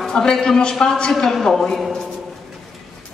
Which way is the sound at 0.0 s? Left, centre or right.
Centre.